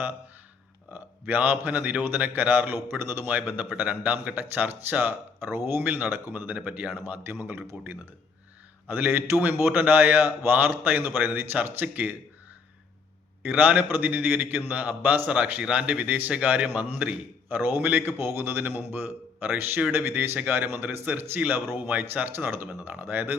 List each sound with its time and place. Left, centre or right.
0.9 s a man's voice: right
2.7 s speech: right
3.2 s a man's voice: right
6.1 s a man's voice: right
7.3 s a man's voice: right
13.4 s a man's voice: right
17.6 s a man's voice: right
18.2 s a man's voice: right